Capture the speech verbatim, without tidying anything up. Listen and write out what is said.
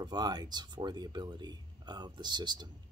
Provides for the ability of the system.